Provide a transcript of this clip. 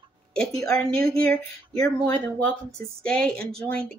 If you are new here, you're more than welcome to stay and join the